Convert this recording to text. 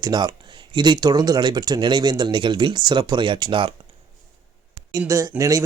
இதைத் தொடர்ந்து நடைபெற்ற நினைவேந்தல் நிகழ்வில் சிறப்புரையாற்றினார். இந்த நினைவு.